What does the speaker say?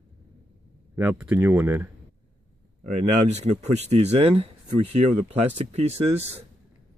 Now put the new one in. Alright, now I'm just going to push these in through here with the plastic pieces.